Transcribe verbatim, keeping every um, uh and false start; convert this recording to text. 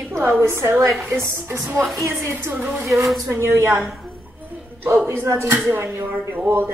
People always say like it's it's more easy to lose your roots when you're young, but it's not easy when you're already old.